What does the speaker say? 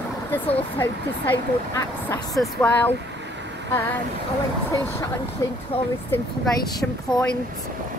There's also disabled access as well. I went to Shanxin Tourist Information Point.